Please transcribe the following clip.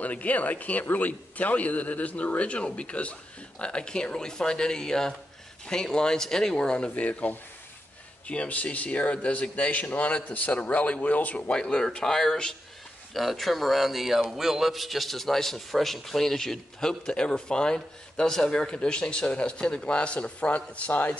And again, I can't really tell you that it isn't original because I can't really find any paint lines anywhere on the vehicle. GMC Sierra designation on it, the set of rally wheels with white leather tires, trim around the wheel lips just as nice and fresh and clean as you'd hope to ever find. Does have air conditioning, so it has tinted glass in the front and sides.